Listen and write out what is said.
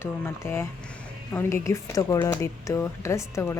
ಮತ್ತು ಅವನಿಗೆ gift ತೊಗೊಳ್ಳೋದಿತ್ತು, dress ತೊಗೊಳ್ಳೋದು.